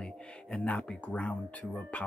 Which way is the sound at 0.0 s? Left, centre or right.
Centre.